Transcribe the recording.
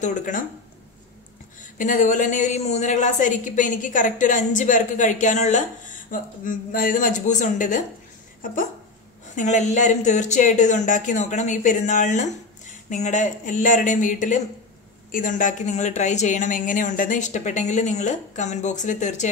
കൊടുക്കണം. പിന്നെ അതുപോലെ തന്നെ ഒരു 3.5 ഗ്ലാസ് അരിക്ക് ഇപ്പം എനിക്ക് കറക്റ്റ് ഒരു 5 പേർക്ക് കഴിക്കാനുള്ള അതായത് മജ്ബൂസ് ഉണ്ടിത്. അപ്പോൾ നിങ്ങളെല്ലാവരും തീർച്ചയായിട്ടും ഇത് ഉണ്ടാക്കി നോക്കണം. ഈ പെരുന്നാളിന് നിങ്ങളുടെ എല്ലാവരുടെയും വീട്ടിലും ഇതുണ്ടാക്കി നിങ്ങൾ ട്രൈ ചെയ്യണം. എങ്ങനെയുണ്ടെന്ന് ഇഷ്ടപ്പെട്ടെങ്കിൽ നിങ്ങൾ കമൻറ്റ് ബോക്സിൽ തീർച്ചയായിട്ടും.